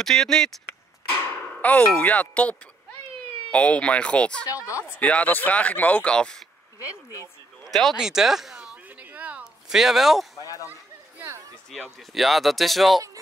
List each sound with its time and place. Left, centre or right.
0.0 s speech: centre
1.1 s speech: left
4.6 s speech: left
4.9 s speech: centre
8.0 s speech: centre
8.8 s a sound: centre
9.7 s speech: centre
10.3 s a sound: left
12.0 s speech: centre